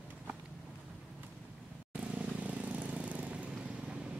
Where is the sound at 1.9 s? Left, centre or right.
Right.